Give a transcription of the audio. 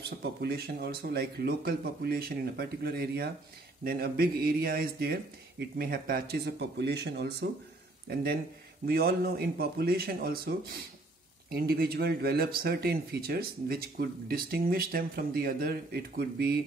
Of population also, like local population in a particular area, then a big area is there, it may have patches of population also. And then we all know in population also, individual develop certain features which could distinguish them from the other. It could be